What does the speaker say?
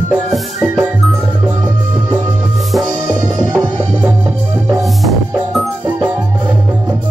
(no speech)